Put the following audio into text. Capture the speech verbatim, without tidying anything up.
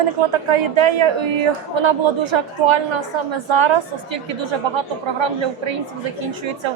Виникла така ідея, і вона була дуже актуальна саме зараз, оскільки дуже багато програм для українців закінчуються.